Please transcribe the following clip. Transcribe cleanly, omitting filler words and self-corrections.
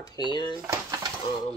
Pan.